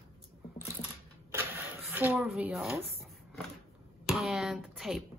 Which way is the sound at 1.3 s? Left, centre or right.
Centre.